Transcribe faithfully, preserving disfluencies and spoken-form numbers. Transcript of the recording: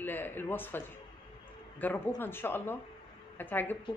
الوصفة دي، جربوها ان شاء الله هتعجبكم.